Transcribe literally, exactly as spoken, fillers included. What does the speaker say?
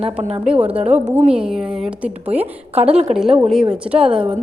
என்ன பண்ண அப்படி ஒரு தடவை பூமியை எடுத்துகிட்டு போய் கடலுக்கடியில் ஒளிய வச்சுட்டு அதை வந்து.